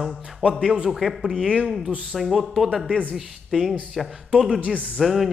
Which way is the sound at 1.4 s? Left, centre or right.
Right.